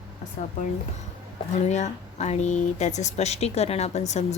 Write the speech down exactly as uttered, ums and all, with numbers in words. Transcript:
असं आपण म्हणूया आणि त्याचं स्पष्टीकरण आपण समजू.